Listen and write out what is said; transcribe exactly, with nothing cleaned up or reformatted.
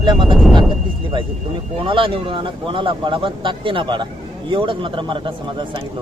आपल्या मताची ताकद दिसली पाहिजे. तुम्ही कोणाला निवडून आणा, कोणाला पाडा, पण ताकदीनं पाडा, एवढंच मात्र मराठा समाजात सांगितलं.